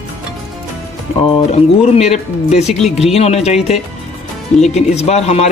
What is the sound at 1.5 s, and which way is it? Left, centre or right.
Speech, left.